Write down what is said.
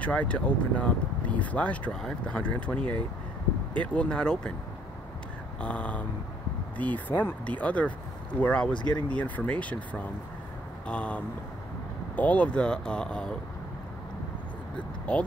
Tried to open up the flash drive, the 128, it will not open. The other, where I was getting the information from, all